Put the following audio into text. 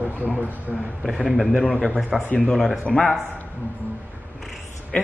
¿No? Prefieren vender uno que cuesta $100 o más.